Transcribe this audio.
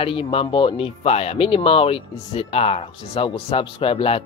Mambo ni fire. Mimi ni Mauri ZR. Usisahau kusubscribe, like.